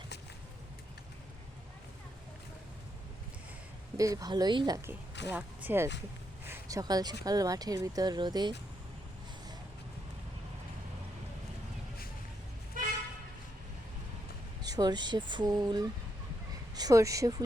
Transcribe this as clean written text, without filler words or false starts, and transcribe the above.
বেশ ভালোই লাগছে আর কি। সকাল সকাল মাঠের ভিতর রোদে। সর্ষে ফুল, সর্ষে ফুল।